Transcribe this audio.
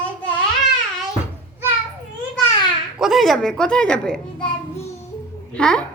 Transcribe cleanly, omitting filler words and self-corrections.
কোথায় যাবে, কোথায় যাবে? হ্যাঁ।